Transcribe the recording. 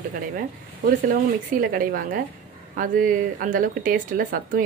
கடைவேன். ஒரு சிலவங்க மிக்சியில் கடைவாங்க, அது அந்தளவுக்கு டேஸ்ட் இல்லை, சத்தும்.